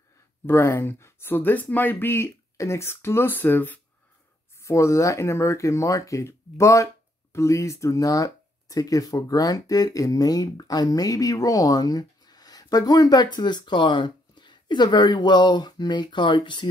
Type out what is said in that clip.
brand. So this might be an exclusive for the Latin American market, but please do not take it for granted. I may be wrong, but going back to this car, it's a very well made car. You can see